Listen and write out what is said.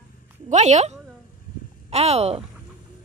गयो? आओ।